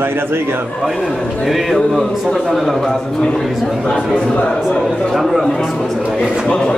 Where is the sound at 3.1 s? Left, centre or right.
Centre.